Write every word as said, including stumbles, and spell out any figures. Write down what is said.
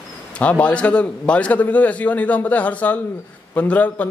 हाँ बारिश का तो बारिश का तभी तो ऐसी हुआ, नहीं तो हम पता है हर साल पंद्रह।